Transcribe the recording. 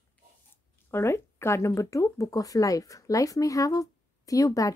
Alright, card number 2, Book of Life. Life may have a few bad